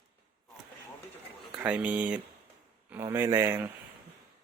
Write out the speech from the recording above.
ใครมี หม้อแม่แรง